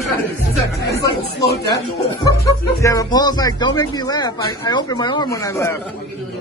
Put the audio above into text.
It's like a slow death. Yeah, but Paul's like, don't make me laugh. I open my arm when I laugh.